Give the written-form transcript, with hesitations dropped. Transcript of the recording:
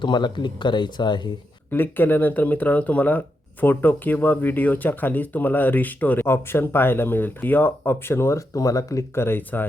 तुम्हाला क्लिक करायचं आहे. क्लिक केल्यानंतर मित्रांनो, तुम्हाला फोटो किंवा व्हिडिओच्या खाली तुम्हाला रिस्टोर ऑप्शन पाहायला मिळेल. या ऑप्शनवर तुम्हाला क्लिक करायचं आहे.